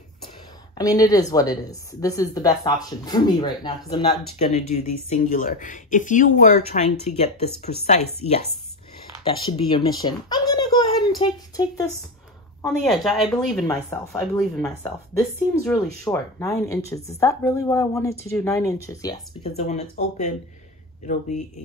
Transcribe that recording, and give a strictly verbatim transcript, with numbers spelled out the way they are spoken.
I mean, it is what it is. This is the best option for me right now because I'm not gonna do these singular. If you were trying to get this precise, yes, that should be your mission. I'm gonna go ahead and take, take this on the edge. I, I believe in myself. I believe in myself. This seems really short, nine inches. Is that really what I wanted to do? Nine inches, yes, because then when it's open, it'll be